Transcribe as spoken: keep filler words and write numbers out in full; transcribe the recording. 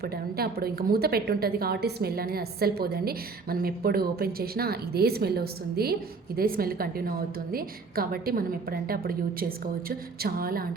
అంటే అప్పుడు ఇంకా మూత పెట్టుంటుంది కాబట్టి స్మెల్ అనేది అస్సలు పోదండి. మనం ఎప్పుడు ఓపెన్ చేసినా ఇదే స్మెల్ వస్తుంది, ఇదే స్మెల్ కంటిన్యూ అవుతుంది. కాబట్టి మనం ఎప్పుడంటే అప్పుడు యూజ్ చేసుకోవచ్చు. చాలా అంటే.